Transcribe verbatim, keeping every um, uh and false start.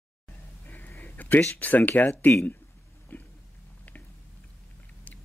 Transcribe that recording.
पृष्ठ संख्या तीन।